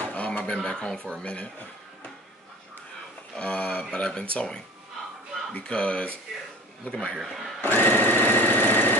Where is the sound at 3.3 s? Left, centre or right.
Left.